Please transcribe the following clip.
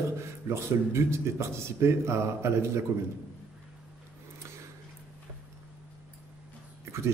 Leur seul but est de participer à la vie de la commune. Écoutez,